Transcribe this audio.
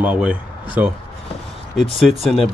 My way. So it sits in the